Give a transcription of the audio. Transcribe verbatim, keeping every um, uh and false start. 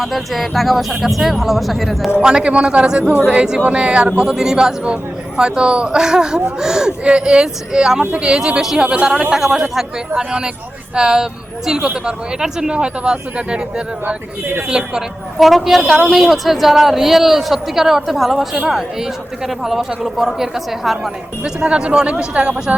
আমাদের যে টাকা পয়সার কাছে ভালোবাসা হেরে যায়। অনেকে মনে করে যে ধুর, এই জীবনে আর কতদিনই বাঁচবো, হয়তো এজ আমার থেকে এজে বেশি হবে, তার অনেক টাকা পয়সা থাকবে, আমি অনেক চিল করতে পারবো, এটার জন্য হয়তো বা সুগার ড্যাডিদের সিলেক্ট করে। পরকীয়ার কারণেই হচ্ছে যারা রিয়েল সত্যিকারের অর্থে ভালোবাসে না, এই সত্যিকারের ভালোবাসাগুলো পরকীয়ার কাছে হার মানে। বেঁচে থাকার জন্য অনেক বেশি টাকা পয়সা।